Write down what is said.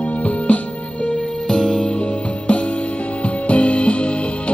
(no speech)